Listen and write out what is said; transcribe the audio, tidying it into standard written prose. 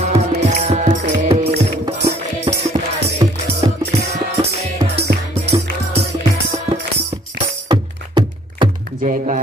लिया। तेरी जयकार।